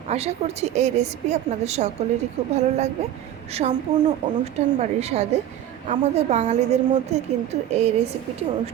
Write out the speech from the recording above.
আশা করছি এই রেসিপি আপনাদের সকলেরই খুব ভালো লাগবে। সম্পূর্ণ অনুষ্ঠান বাড়ির স্বাদে আমাদের বাঙালিদের মধ্যে কিন্তু এই রেসিপিটি।